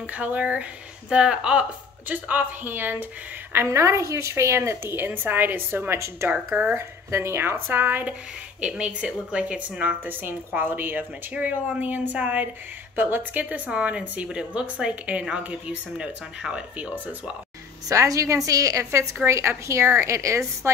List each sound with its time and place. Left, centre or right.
0.0 s a woman's voice: right
2.0 s speech: right
3.6 s a woman's voice: right
6.7 s speech: right
8.5 s speech: centre
10.0 s a woman's voice: right
17.8 s a woman's voice: right